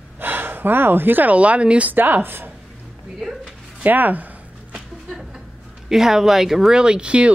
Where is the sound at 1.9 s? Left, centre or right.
Right.